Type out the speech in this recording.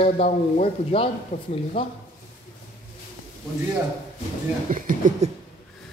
Quer dar um oi pro diário para finalizar? Bom dia. Bom dia.